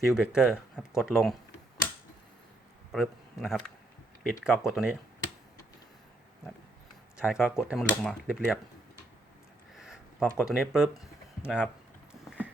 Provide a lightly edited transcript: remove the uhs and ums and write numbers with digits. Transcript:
Fill breaker ครับกดลง ปึ๊บนะครับ ปิดก็กดตัวนี้ ใช้ก็กดให้มันลงมาเรียบๆพอกดตัวนี้ปึ๊บนะครับ